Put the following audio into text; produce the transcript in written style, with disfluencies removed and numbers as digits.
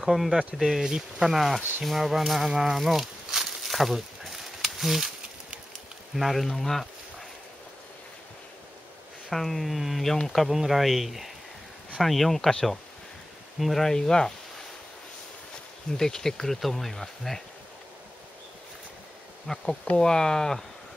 本立ちで立派な島バナナの株になるのが3、4株ぐらい、3、4箇所ぐらいはできてくると思いますね。ここは。